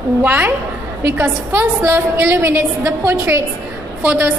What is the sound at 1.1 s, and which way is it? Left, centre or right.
A woman's voice, right.